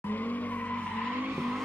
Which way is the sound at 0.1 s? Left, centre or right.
Left.